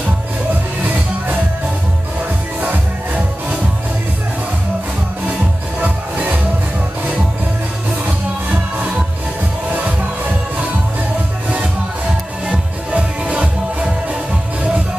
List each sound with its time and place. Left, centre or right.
5.8 s music: right
12.4 s music: right